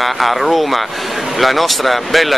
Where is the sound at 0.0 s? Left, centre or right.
Centre.